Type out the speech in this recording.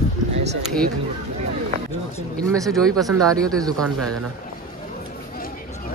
ठीक, इनमें से जो भी पसंद आ रही हो तो इस दुकान पे आ जाना।